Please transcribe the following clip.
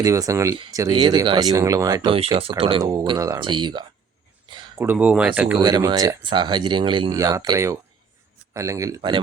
ദിവസങ്ങളിൽ ചെറിയ ചെറിയ പ്രശ്നങ്ങളുമായിട്ട് വിശ്വാസത്തോടെ പോകുന്നതാണ്. ചെയ്യുക. കുടുംബവുമായിട്ടൊക്കെ ഒരുമിച്ച് സാഹചര്യങ്ങളിൽ യാത്രയോ അല്ലെങ്കിൽ.